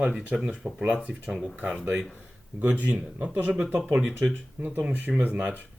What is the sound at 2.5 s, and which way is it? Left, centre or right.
Speech, right.